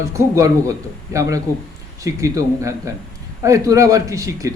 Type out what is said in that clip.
খুব গর্ব করতো যে আমরা খুব শিক্ষিত, অমুক হ্যান ত্যান। আরে তোরা আবার কি শিক্ষিত?